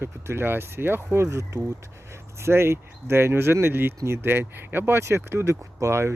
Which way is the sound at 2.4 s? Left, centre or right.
Right.